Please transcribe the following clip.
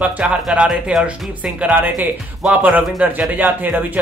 चाहर करा रहे थे, अर्शदीप सिंह करा रहे थे, वहां पर रविंद्र जडेजा थे,